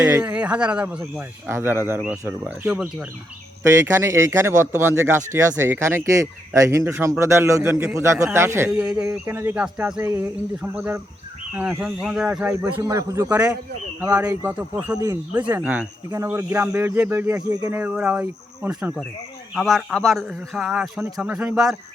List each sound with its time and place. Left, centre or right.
0.0 s speech: centre